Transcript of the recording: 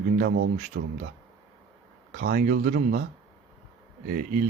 Gündem olmuş durumda. Kaan Yıldırım'la.